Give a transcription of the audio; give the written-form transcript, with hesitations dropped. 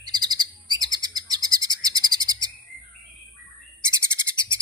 (no speech)